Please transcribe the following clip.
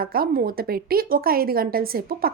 మూత పెట్టి ఒక 5 గంటల సేపు.